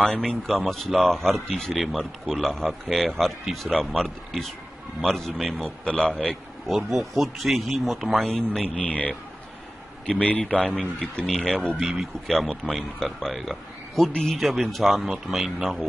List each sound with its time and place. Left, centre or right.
0.5 s a man's voice: centre
8.3 s speech: centre
8.7 s a man's voice: left
10.1 s a man's voice: left
10.4 s a man's voice: centre
11.8 s a man's voice: centre